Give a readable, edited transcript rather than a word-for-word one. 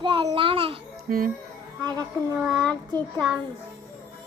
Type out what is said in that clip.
ഇതല്ലാണ് അടക്കുന്ന വാർച്ചിട്ടാണ്.